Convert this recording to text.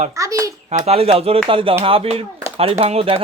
আবির। হ্যাঁ, তালি দাও, জোরে তালি দাও। হ্যাঁ, আবির, হাড়ি ভাঙো, দেখা।